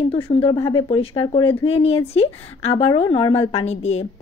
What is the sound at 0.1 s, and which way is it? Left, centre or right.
A woman's voice, left.